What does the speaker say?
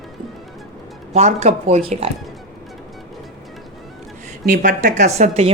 பார்க்க போகிறாய். நீ பட்ட கஷ்டத்தையும்.